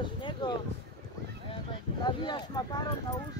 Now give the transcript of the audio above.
W niego. Nawijasz makaron na uszy.